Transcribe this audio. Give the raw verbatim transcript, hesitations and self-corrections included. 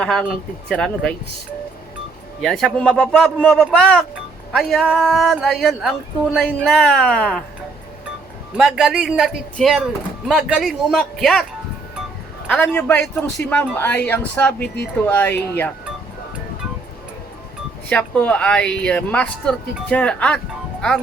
Hangang teacher ano guys. Yan siya, bumababa, bumababa. Ayan, ayan ang tunay na magaling na teacher, magaling umakyat. Alam niyo ba itong si ma'am ay ang sabi dito ay uh, siya po ay uh, master teacher at ang